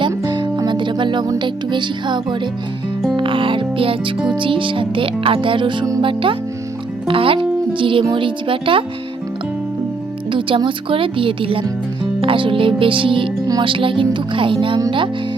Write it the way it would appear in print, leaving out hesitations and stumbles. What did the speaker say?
আমাদের আবার লবণটা একটু বেশি খাওয়া পড়ে। আর পেঁয়াজ কুচি, সাথে আদা রসুন বাটা আর জিরে মরিচ বাটা 2 চামচ করে দিয়ে দিলাম। আসলে বেশি মশলা কিন্তু খাই না আমরা।